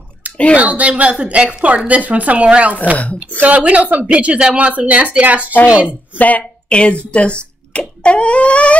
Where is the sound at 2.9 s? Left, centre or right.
Left.